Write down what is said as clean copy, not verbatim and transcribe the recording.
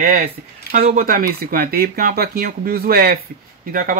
Mas eu vou botar 1050 Ti porque é uma plaquinha com BIOS UEFI, então acaba